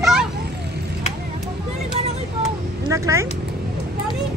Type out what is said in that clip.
Na-climb?